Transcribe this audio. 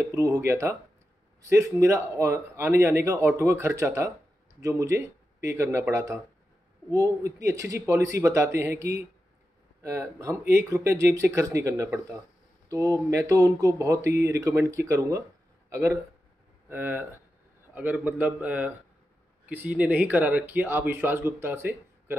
Approve हो गया था। सिर्फ मेरा आने जाने का ऑटो का खर्चा था जो मुझे पे करना पड़ा था। वो इतनी अच्छी अच्छी पॉलिसी बताते हैं कि हम एक रुपये जेब से खर्च नहीं करना पड़ता। तो मैं तो उनको बहुत ही रिकमेंड करूँगा। अगर मतलब किसी ने नहीं करा रखी है, आप विश्वास गुप्ता से करा।